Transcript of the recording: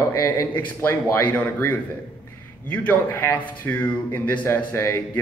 And explain why you don't agree with it. You don't have to, in this essay, give